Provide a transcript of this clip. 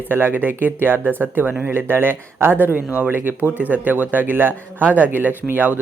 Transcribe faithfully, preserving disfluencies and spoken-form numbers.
ಸಲಾಗಿದೆ. ಕೀರ್ತಿ ಅರ್ಧ ಸತ್ಯವನ್ನು ಹೇಳಿದ್ದಾಳೆ. ಆದರೂ ಇನ್ನು ಅವಳಿಗೆ ಪೂರ್ತಿ ಸತ್ಯ ಗೊತ್ತಾಗಿಲ್ಲ. ಹಾಗಾಗಿ ಲಕ್ಷ್ಮಿ ಯಾವುದು.